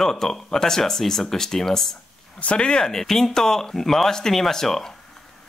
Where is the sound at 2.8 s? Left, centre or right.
Centre.